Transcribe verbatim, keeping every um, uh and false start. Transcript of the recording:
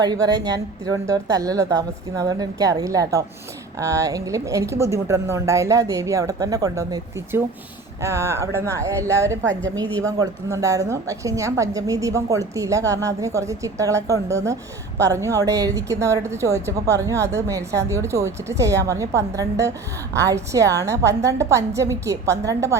വഴി പറയാൻ ഞാൻ തിരുവനന്തപുരത്തല്ലല്ലോ താമസിക്കുന്നത്, അതുകൊണ്ട് എനിക്കറിയില്ല കേട്ടോ. എങ്കിലും എനിക്ക് ബുദ്ധിമുട്ടൊന്നും ഉണ്ടായില്ല. ദേവി അവിടെ തന്നെ കൊണ്ടുവന്ന് എത്തിച്ചു. അവിടെ എല്ലാവരും പഞ്ചമി ദീപം കൊളുത്തുന്നുണ്ടായിരുന്നു. പക്ഷേ ഞാൻ പഞ്ചമി ദീപം കൊളുത്തിയില്ല, കാരണം അതിന് കുറച്ച് ചിട്ടകളൊക്കെ ഉണ്ടെന്ന് പറഞ്ഞു. അവിടെ എഴുതിക്കുന്നവരുടെ അടുത്ത് ചോദിച്ചപ്പോൾ പറഞ്ഞു അത് മേൽശാന്തിയോട് ചോദിച്ചിട്ട് ചെയ്യാൻ പറഞ്ഞു. പന്ത്രണ്ട് ആഴ്ചയാണ്, പന്ത്രണ്ട് പഞ്ചമിക്ക്, പന്ത്രണ്ട്.